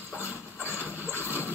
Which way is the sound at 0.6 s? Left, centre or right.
Left.